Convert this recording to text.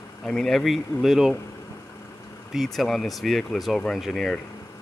I mean, every little detail on this vehicle is over-engineered.